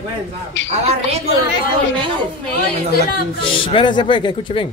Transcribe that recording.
Agarré con un mes. Espérense pues, que escuche bien.